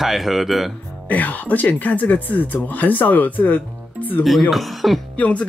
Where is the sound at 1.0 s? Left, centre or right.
Left.